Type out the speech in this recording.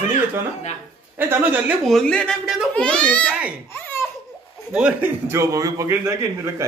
નહીં વેચવાના? એ તનો જલ્દી બોલ લે ને બેટા, તો બોલ વેચાય. બોલ. જો મમ્મી પકડી નાખી ને એટલે.